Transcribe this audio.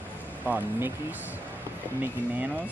Bought Mickey's, Mickey Mantles.